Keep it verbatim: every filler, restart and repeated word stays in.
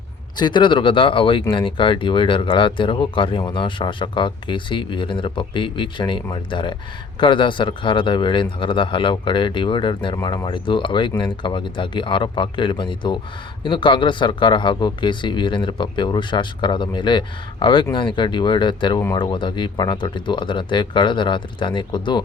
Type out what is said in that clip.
ಚಿತ್ರದುರ್ಗದ ಅವೈಜ್ಞಾನಿಕ ಡಿವೈಡರ್ಗಳ ತೆರವು ಕಾರ್ಯವನ್ನು ಶಾಸಕ ಕೆಸಿ ವೀರೇಂದ್ರ ಪಪ್ಪಿ ವೀಕ್ಷಣೆ ಮಾಡಿದ್ದಾರೆ. ಕಳೆದ ಸರ್ಕಾರದ ವೇಳೆ ನಗರದ ಹಲವು ಕಡೆ ಡಿವೈಡರ್ ನಿರ್ಮಾಣ ಮಾಡಿದ್ದು ಅವೈಜ್ಞಾನಿಕವಾಗಿದ್ದಾಗಿ ಆರೋಪ ಕೇಳಿಬಂದಿತ್ತು. ಇನ್ನು ಕಾಂಗ್ರೆಸ್ ಸರ್ಕಾರ ಹಾಗೂ ಕೆಸಿ ವೀರೇಂದ್ರ ಪಪ್ಪಿ ಅವರು ಶಾಸಕರಾದ ಮೇಲೆ ಅವೈಜ್ಞಾನಿಕ ಡಿವೈಡರ್ ತೆರವು ಮಾಡುವುದಾಗಿ ಪಣ ತೊಟ್ಟಿದ್ದು, ಅದರಂತೆ ಕಳೆದ ರಾತ್ರಿ ತಾನೇ ಖುದ್ದು.